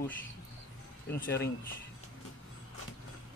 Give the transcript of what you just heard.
Push yung syringe.